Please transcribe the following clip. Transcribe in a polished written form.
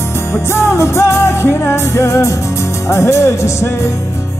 But don't look back in anger, I heard you say.